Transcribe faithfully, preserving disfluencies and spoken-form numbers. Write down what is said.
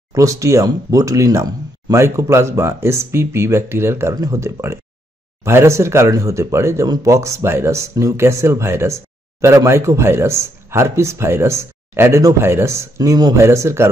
Clostridium botulinum, mycoplasma S P P ব্যাকটেরিয়ার কারণে হতে পারে। ভাইরাসের কারণে হতে পারে, যেমন pox virus, Newcastle virus, paramyxovirus, herpes virus, adenovirus, নিউমোভাইরাসের কারণে।